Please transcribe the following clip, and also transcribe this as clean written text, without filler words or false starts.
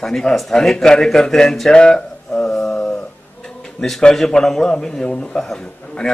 स्थानिक कार्यकर्त्यांच्या निष्काळजीपणामुळे आम्ही निवडणुका हरलो. आणि.